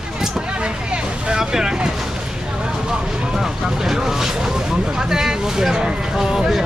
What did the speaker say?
哎，阿伯来。